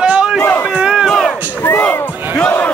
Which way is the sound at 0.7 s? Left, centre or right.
Centre.